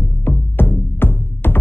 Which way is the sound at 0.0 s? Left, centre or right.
Left.